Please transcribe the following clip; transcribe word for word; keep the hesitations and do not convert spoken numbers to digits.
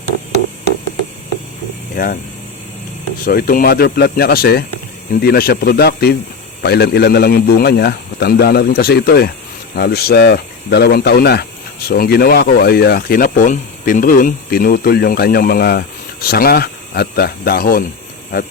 Ayan. So itong mother plant niya kasi, hindi na siya productive. Pailan-ilan na lang yung bunga niya. Matanda na rin kasi ito eh. Halos sa uh, dalawang taon na. So ang ginawa ko ay uh, kinapon, pinrune, pinutol yung kanyang mga sanga at uh, dahon. At